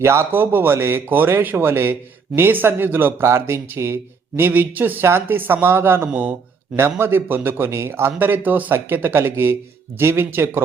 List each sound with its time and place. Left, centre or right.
0.0 s speech: right